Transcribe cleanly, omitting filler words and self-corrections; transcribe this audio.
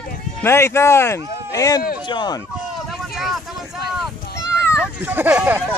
Nathan and John.